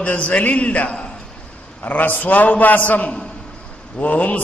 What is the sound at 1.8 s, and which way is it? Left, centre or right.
A man's voice, left.